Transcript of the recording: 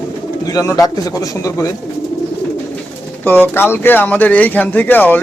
দুইটা নর ডাকতেছে কত সুন্দর করে। তো কালকে আমাদের এইখান থেকে।